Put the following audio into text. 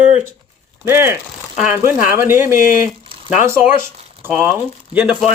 นี่อาหารพื้นฐานวันนี้มีน้ำซอสของเย็นตาโฟ